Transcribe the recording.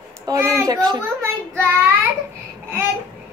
Oh, the injection. I go with my dad and.